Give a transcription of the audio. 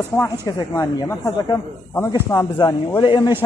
خۆمان هیچ کەسێکمان نییە. من حەز دەکەم ئەمە گشتمان بزانین، وەلێ ئێمەش.